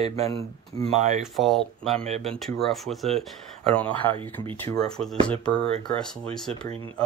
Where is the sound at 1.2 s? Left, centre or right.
Centre.